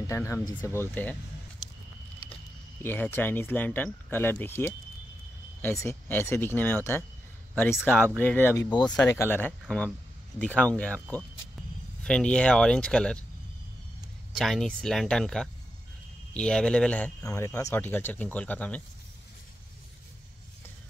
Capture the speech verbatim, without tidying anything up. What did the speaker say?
Lantern हम जिसे बोलते हैं, ये है Chinese lantern. Colour देखिए ऐसे ऐसे दिखने में होता है, पर इसका अपग्रेडेड अभी बहुत सारे कलर है, हम अब दिखाऊंगे आपको। फ्रेंड ये है orange colour Chinese lantern का, ये अवेलेबल है हमारे पास हॉर्टिकल्चर किंग कोलकाता में।